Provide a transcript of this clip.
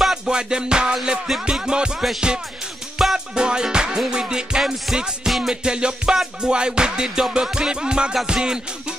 Bad boy, them now left the big mouth special. Bad boy with the M16, me tell you, bad boy with the double clip magazine.